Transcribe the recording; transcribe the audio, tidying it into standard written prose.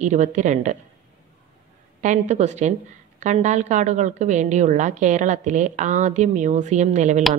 22. 10th question, കണ്ടാൽക്കാടുകൾക്ക് വേണ്ടിയുള്ള കേരളത്തിലെ ആദ്യ മ്യൂസിയം നിലവിൽ വന്നത്?